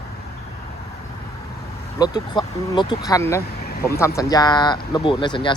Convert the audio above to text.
รถทุกคันนะ ผมทำสัญญาระบุในสัญญา